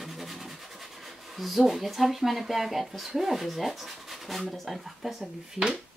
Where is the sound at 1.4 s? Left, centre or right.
Centre.